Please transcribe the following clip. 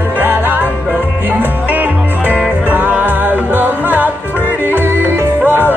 That I love you. I love my pretty.